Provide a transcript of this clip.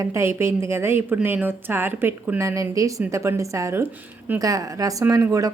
అంటే అయిపోయింది కదా. ఇప్పుడు నేను చారు పెట్టుకున్నానండి, చింతపండు చారు. ఇంకా రసం అని కూడా.